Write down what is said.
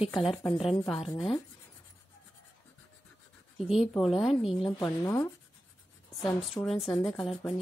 Colour பண்ணுறேன்னு பாருங்கள். இதே போல் நீங்களும் பண்ணணும். சம் ஸ்டூடெண்ட்ஸ் வந்து கலர் பண்ணி.